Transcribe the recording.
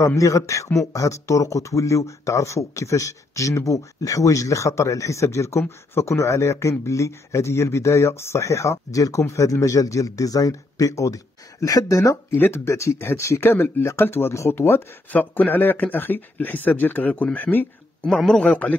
ملي غتحكموا هاد الطرق وتوليو تعرفوا كيفاش تجنبوا الحوايج اللي خطر على الحساب ديالكم، فكونوا على يقين باللي هذه هي البداية الصحيحة ديالكم في هذا المجال ديال ال design POD. لحد هنا الا تبعتي هاد الشيء كامل اللي قلت وهاد الخطوات، فكن على يقين أخي الحساب ديالك غيكون محمي وما عمره غيوقع لك.